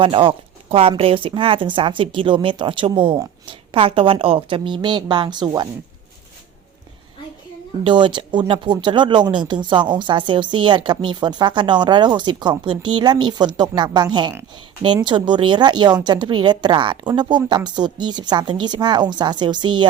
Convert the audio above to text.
วันออกความเร็ว 15-30 กิโลเมตรต่อชั่วโมง ภาคตะวันออกจะมีเมฆบางส่วน โดยอุณหภูมิจะลดลง 1-2 องศาเซลเซียส กับมีฝนฟ้าคะนอง60%ของพื้นที่และมีฝนตกหนักบางแห่ง เน้นชลบุรี ระยอง จันทบุรี และตราด อุณหภูมิต่ำสุด 23-25 องศาเซลเซียส